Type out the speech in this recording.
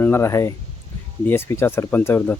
मिळणार आहे BSPच्या सरपंचाविरोधात.